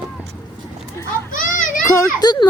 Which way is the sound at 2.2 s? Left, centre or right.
Left.